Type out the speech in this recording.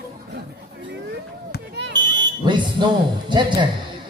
Wisnu Ceceng.